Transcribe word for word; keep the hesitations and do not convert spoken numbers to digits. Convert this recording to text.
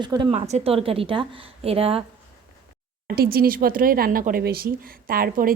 বিশেষ করে মাছের তরকারিটা এরা মাটির জিনিসপত্রই রান্না করে বেশি। তারপরে।